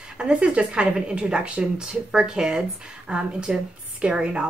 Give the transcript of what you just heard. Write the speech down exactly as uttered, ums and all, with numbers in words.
And this is just kind of an introduction to, for kids um, into scary novels.